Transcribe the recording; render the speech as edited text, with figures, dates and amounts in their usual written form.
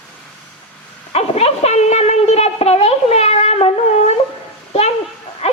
अस्पृश्यांना मंदिरात प्रवेश मिळावा म्हणून.